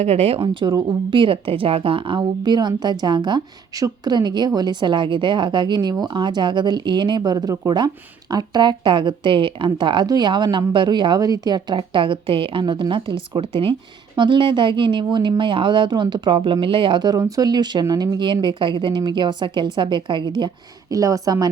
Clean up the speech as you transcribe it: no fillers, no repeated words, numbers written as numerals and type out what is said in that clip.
ಕೆಳಗಡೆ ಒಂಚೂರು ಉಬ್ಬಿರುತ್ತೆ ಜಾಗ. ಆ ಉಬ್ಬಿರುವಂಥ ಜಾಗ ಶುಕ್ರನಿಗೆ ಹೋಲಿಸಲಾಗಿದೆ. ಹಾಗಾಗಿ ನೀವು ಆ ಜಾಗದಲ್ಲಿ ಏನೇ ಬರೆದ್ರೂ ಕೂಡ ಅಟ್ರ್ಯಾಕ್ಟ್ ಆಗುತ್ತೆ ಅಂತ. ಅದು ಯಾವ ನಂಬರು ಯಾವ ರೀತಿ ಅಟ್ರ್ಯಾಕ್ಟ್ ಆಗುತ್ತೆ ಅನ್ನೋದನ್ನು ತಿಳಿಸ್ಕೊಡ್ತೀನಿ. ಮೊದಲನೇದಾಗಿ ನೀವು ನಿಮ್ಮ ಯಾವುದಾದ್ರೂ ಒಂದು ಪ್ರಾಬ್ಲಮ್ ಇಲ್ಲ ಯಾವುದಾದ್ರು ಒಂದು ಸೊಲ್ಯೂಷನ್ನು, ನಿಮಗೆ ಏನು ಬೇಕಾಗಿದೆ, ನಿಮಗೆ ಹೊಸ ಕೆಲಸ ಬೇಕಾಗಿದೆಯಾ, ಇಲ್ಲ ಹೊಸ ಮನೆ.